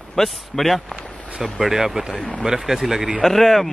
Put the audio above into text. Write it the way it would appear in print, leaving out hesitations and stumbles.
बस बढ़िया, सब बढ़िया। आप बताएं बर्फ कैसी लग रही है? अरे।